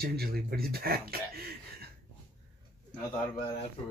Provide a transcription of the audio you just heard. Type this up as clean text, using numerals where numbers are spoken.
Gingerly, but he's back. I'm back. I thought about it afterwards.